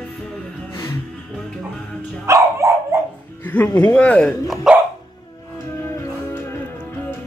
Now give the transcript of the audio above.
What?